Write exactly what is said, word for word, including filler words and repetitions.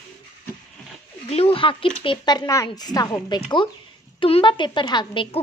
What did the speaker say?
Glue ಹಾಕಿ ಪೇಪರ್ನ ಅಂಟಿಸ್ತಾ ಹೋಗಬೇಕು. ತುಂಬ ಪೇಪರ್ ಹಾಕಬೇಕು.